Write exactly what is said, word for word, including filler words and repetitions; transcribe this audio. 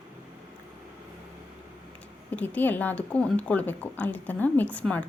ಈ ರೀತಿ ಎಲ್ಲದಕ್ಕೂ ಹೊಂದ್ಕೊಳ್ಬೇಕು, ಅಲ್ಲಿ ತನಕ ಮಿಕ್ಸ್ ಮಾಡಿ.